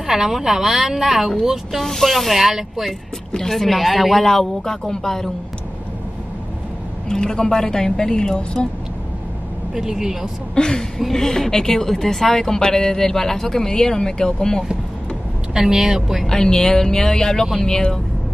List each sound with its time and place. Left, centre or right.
0.0 s a woman's voice: centre
1.8 s speech: centre
3.3 s a woman's voice: centre
7.1 s a woman's voice: centre
9.8 s a woman's voice: centre
10.5 s a woman's voice: centre
15.5 s a woman's voice: centre
16.3 s a woman's voice: centre